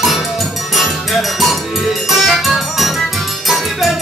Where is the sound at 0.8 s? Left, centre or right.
Centre.